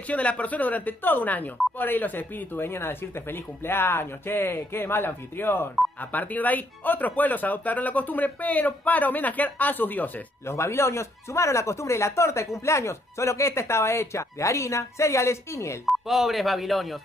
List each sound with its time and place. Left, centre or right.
0.1 s speech: left
5.9 s speech: left
10.4 s speech: left
15.9 s speech: centre